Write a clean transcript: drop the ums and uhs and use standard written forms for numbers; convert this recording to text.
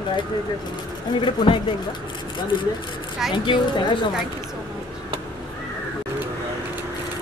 Ma'am, इकडे पुन्हा एकदा. Thank you, thank you so much. Thank you so much.